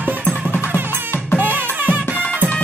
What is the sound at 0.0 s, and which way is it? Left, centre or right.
Music, left.